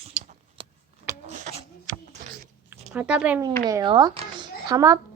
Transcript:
바다뱀인데요.